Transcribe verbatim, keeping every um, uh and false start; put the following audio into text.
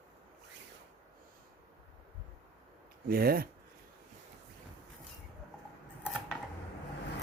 예.